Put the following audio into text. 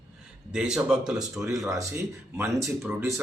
దేశభక్తుల స్టోరీలు రాసి మంచి ప్రొడ్యూసర్.